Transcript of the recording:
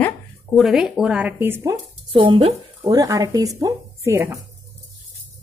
கூடவே ஒரு அரை டீஸ்பூன் சோம்பு, ஒரு அரை டீஸ்பூன் சீரகம்.